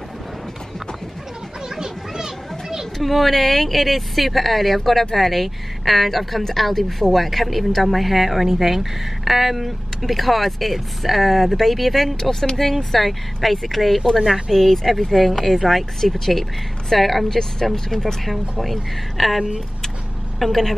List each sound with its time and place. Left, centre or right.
1.8 s children playing: centre
3.0 s speech: centre
12.2 s speech: centre
14.5 s speech: centre
17.3 s speech: centre
18.2 s a woman's voice: centre